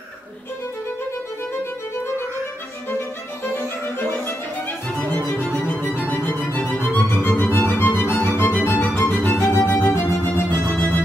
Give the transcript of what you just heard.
(no speech)